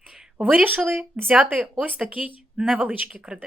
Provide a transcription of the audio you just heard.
Вирішили взяти ось такий невеличкий кредит.